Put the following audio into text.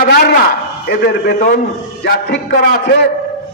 ঠিকাদাররা এদের বেতন যা ঠিক করা আছে।